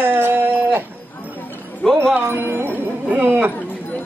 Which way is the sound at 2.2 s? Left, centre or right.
Right.